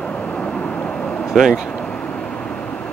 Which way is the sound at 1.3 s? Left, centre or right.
Centre.